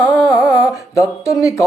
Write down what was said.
దత్తుని.